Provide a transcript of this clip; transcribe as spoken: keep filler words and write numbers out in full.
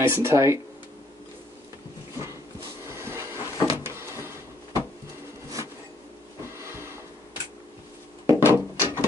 Nice and tight.